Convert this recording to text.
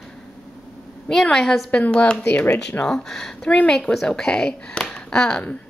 Me and my husband love the original. The remake was okay.